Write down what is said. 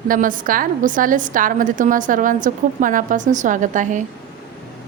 नमस्कार, भुसाले स्टारमध्ये तुम्हा सर्वांचं खूप मनापासून स्वागत आहे.